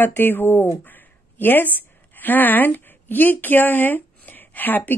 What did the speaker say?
जाते हो। Yes, and ये क्या है? हैप्पी।